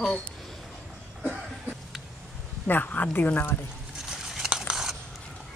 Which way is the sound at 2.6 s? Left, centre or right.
Left.